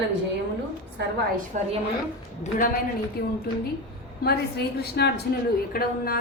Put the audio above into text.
విజయములు, సర్వ ఐశ్వర్యములు, దృఢమైన నీతి ఉంటుంది. మరి శ్రీకృష్ణార్జునులు ఎక్కడ ఉన్నారు?